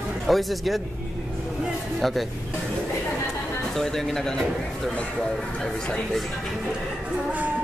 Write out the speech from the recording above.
Oh, is this good? Yes. Okay. So ito yung ginagawa namin after mag-choir every Sunday.